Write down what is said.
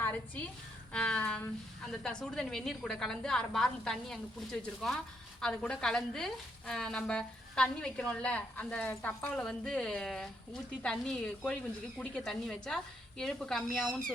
அரைச்சி அந்த சுடு தண்ணி வெந்நீர் கூட கலந்து அரை பாட்டில் தண்ணி அங்கே பிடிச்சி வச்சுருக்கோம். அது கூட கலந்து நம்ம தண்ணி வைக்கிறோம்ல, அந்த டப்பாவில் வந்து ஊற்றி தண்ணி கோழி குஞ்சுக்கு குடிக்க தண்ணி வச்சா இழுப்பு கம்மியாகும்னு.